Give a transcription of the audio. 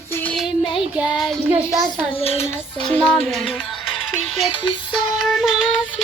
Dime gelmiş Göster sen. Salına Şimdi ne yapıyorsun? Bir sormaz.